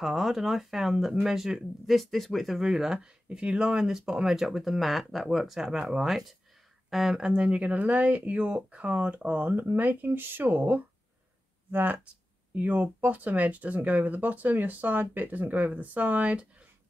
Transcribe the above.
Card, and I found that measure this width of ruler, if you line this bottom edge up with the mat, that works out about right. And then you're going to lay your card on, making sure that your bottom edge doesn't go over the bottom, your side bit doesn't go over the side,